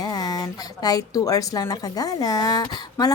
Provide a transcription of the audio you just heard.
Kahit 2 hours lang nakagala.